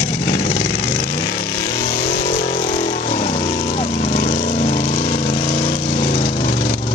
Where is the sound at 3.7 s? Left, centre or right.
Left.